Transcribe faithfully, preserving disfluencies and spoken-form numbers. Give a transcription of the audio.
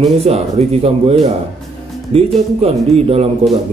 Indonesia Ricky Kambuaya dijatuhkan di dalam kotak.